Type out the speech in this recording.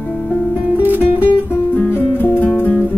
(no speech)